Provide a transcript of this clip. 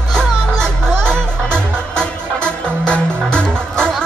I'm like, what? Oh,